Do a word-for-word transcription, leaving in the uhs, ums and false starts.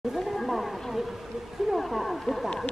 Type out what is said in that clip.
ビブナンバーはち、木の葉ルカ。